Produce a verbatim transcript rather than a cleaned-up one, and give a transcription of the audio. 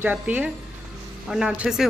जाती है और ना अच्छे से।